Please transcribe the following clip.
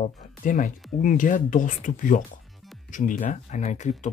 Demak, unga доступ yo'q. Tushundinglar? Aynan kripto.